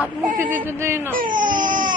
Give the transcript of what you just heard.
মুখে দিতে দেয় না।